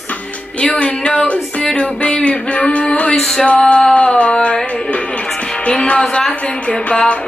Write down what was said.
You in those little baby blue shorts. He knows I think about.